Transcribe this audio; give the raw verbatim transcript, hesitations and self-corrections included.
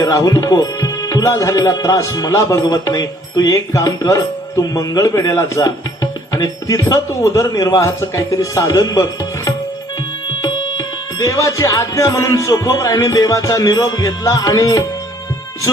राहू नको. तुला झालेला त्रास मला बघवत नाही. तू एक काम कर, तू मंगळवेढ्याला जा आणि तिथं तू उदरनिर्वाहाचं काहीतरी साधन बघ. देवाची आज्ञा म्हणून चोखोबरायाने देवाचा निरोप घेतला आणि.